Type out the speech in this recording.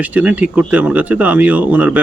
এসেছিলেন ঠিক করতে আমার কাছে, তো আমিও ওনার।